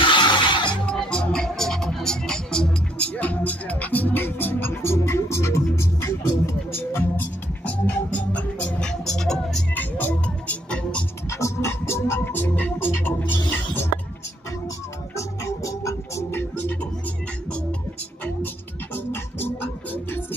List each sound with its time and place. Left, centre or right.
0.0 s music: left
0.7 s music: centre; by 7.2 s left
7.6 s music: centre
9.8 s music: left
11.2 s music: left
15.1 s music: left
17.5 s music: centre
18.9 s music: left